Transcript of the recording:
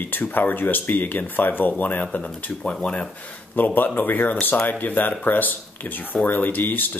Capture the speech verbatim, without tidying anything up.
Two powered U S B, again five volt, one amp, and then the two point one amp. Little button over here on the side, give that a press, gives you four L E Ds to